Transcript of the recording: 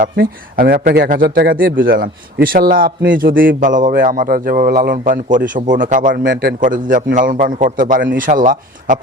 আমি আপনাকে 1000 টাকা দিয়ে বুঝালাম। ইনশাল্লাহ আপনি যদি ভালোভাবে আমরা যেভাবে লালন পালন করি, সম্পূর্ণ খাবার মেনটেন করে যদি আপনি লালন পালন করতে পারেন, ইনশাল্লাহ।